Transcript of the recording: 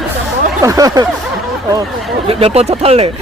몇 번 차 탈래?